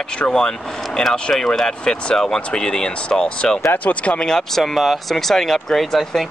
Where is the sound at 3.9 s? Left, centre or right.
Left.